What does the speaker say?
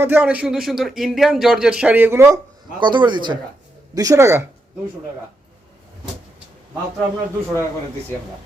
মধ্যে অনেক সুন্দর সুন্দর ইন্ডিয়ান জর্জেট শাড়ি, এগুলো কত করে দিচ্ছেন? 200 টাকা। 200 টাকা মাত্র, আপনার 200 টাকা করে দিচ্ছি আমরা।